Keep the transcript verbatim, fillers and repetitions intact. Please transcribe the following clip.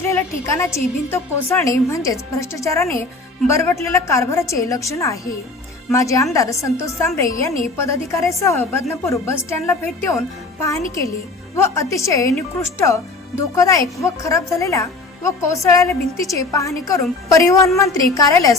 ठिकाणाची भिंत कोसळणे म्हणजेच भ्रष्टाचाराने बरबटलेल्या कारभाराचे लक्षण आहे. माजी आमदार संतोष सांबरे यांनी पदाधिकाऱ्यासह बदनापूर बस स्टँडला भेट देऊन पाहणी केली व अतिशय निकृष्ट, धोकादायक व खराब झालेल्या व कोसळलेल्या भिंतीचे पाहणी करून परिवहन मंत्री कार्यालयास.